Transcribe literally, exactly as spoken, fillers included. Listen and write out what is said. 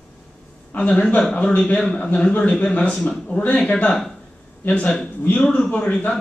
அந்த நண்பர், அவருடைய பெயர், அந்த நண்பருடைய பேர் நரசிம்மன். உடனே கேட்டார், ஏன் சார் உயிரோடு இருப்பவர்களை தான்